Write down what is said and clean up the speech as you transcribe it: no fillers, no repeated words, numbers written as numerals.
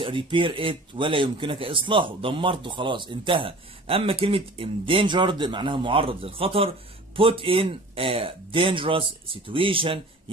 Repair it، ولا يمكنك إصلاحه، دمرته خلاص انتهى. أما كلمة endangered معناها معرض للخطر. Put in a dangerous situation.